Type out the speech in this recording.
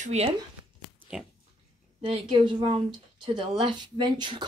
Atrium. Yep. Then it goes around to the left ventricle.